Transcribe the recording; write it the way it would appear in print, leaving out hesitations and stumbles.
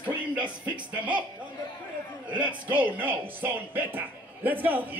Scream, just fix them up. Let's go now. Sound better. Let's go.